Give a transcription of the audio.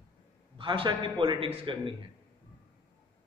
भाषा की पॉलिटिक्स करनी है।